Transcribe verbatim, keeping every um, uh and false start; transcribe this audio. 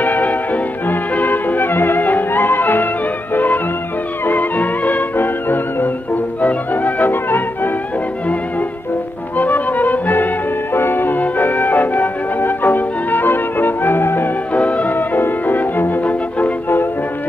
(no speech)